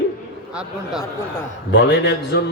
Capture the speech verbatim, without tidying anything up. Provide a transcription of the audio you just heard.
আট ঘন্টা। বলেন একজন।